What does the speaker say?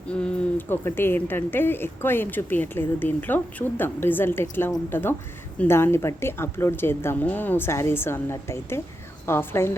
ఇంకొకటి ఏంటంటే ఎక్కువ ఏం చూపించట్లేదు దీంట్లో, చూద్దాం రిజల్ట్ ఎట్లా ఉంటుందో దాన్ని బట్టి అప్లోడ్ చేద్దాము శారీస్ అన్నట్టయితే. ఆఫ్లైన్లో.